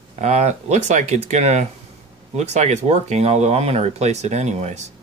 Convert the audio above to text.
Looks like it's working, although I'm going to replace it anyways.